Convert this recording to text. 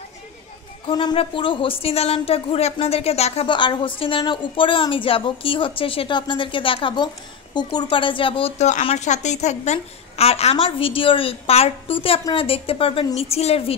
এখন আমরা পুরো হস্তি দালানটা ঘুরে আপনাদেরকে দেখাবো, আর হস্তি দালানের উপরেও আমি যাব, কি হচ্ছে সেটা আপনাদেরকে দেখাবো, পুকুর পাড়ে যাব, তো আমার সাথেই থাকবেন। আর আমার ভিডিওর পার্ট 2-তে আপনারা দেখতে পারবেন মিছিলের।